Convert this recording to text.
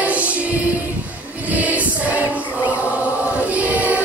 Když jsem chodil.